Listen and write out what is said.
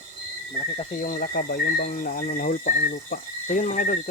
Malaki kasi yung laka ba, yung bang na ano, nahulpa ang lupa. So yun mga idol, dito.